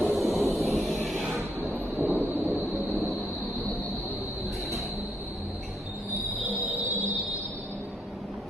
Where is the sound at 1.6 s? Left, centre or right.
Right.